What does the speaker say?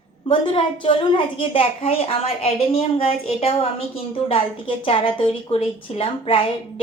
বন্ধুরা চলুন আজকে দেখাই আমার অ্যাডেনিয়াম গাছ। এটাও আমি কিন্তু ডাল থেকে চারা তৈরি করেছিলাম, প্রায়।